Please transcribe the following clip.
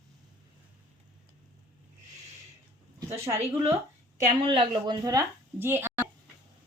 তো শাড়িগুলো কেমন লাগলো বন্ধুরা? যে।